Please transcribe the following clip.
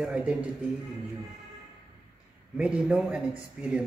Identity in you. May they know and experience.